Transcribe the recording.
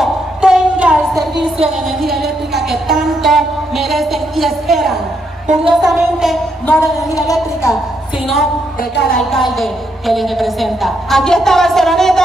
Tenga el servicio de energía eléctrica que tanto merecen y esperan. Curiosamente, no de energía eléctrica, sino de cada alcalde que les representa. Aquí está Barceloneta.